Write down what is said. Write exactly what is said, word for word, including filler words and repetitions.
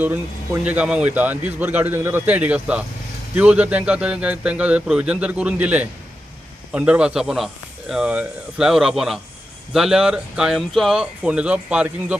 धरून पणजे कामाक वयता आनी दीसभर गाडयो तेंगेल्यो रस्त्या सायडीक आसता. त्यो जर तांकां तांकां प्रोविजन जर करून दिलें अंडरपासा पोना, फ्लायओवरा पोना जाल्यार कायमचो फोंडेचो पार्कींग जो.